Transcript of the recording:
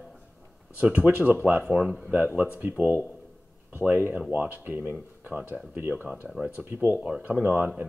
So Twitch is a platform that lets people play and watch gaming content, video content, right? So people are coming on and